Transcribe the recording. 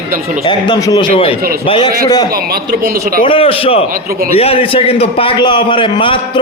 একদম 1600। একদম 1600 ভাই। ভাই 100 টাকা। কম, মাত্র 1500 টাকা। 1500। মাত্র 1500। দিয়া দিচ্ছে কিন্তু পাগলা অফারে মাত্র।